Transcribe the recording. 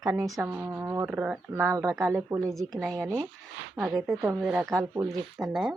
కనీసం 3-4 రకాల పూలు చిక్కినాయి కానీ మాకైతే 9 రకాల పూలు చిక్కుతున్నాయి.